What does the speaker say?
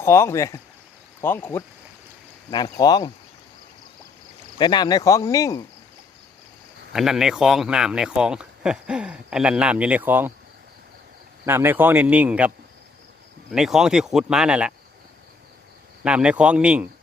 คลองเนี่ย คลองขุด นั่นคลอง แต่น้ำในคลองนิ่ง อันนั้นในคลองน้ำในคลอง อันนั้นน้ำอยู่ในคลอง น้ำในคลองนี่นิ่งครับ ในคลองที่ขุดมานั่นแหละ น้ำในคลองนิ่ง